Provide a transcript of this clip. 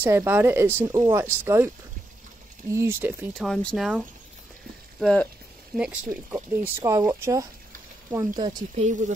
Say about it, it's an alright scope. Used it a few times now, but next to it we've got the Skywatcher 130p with a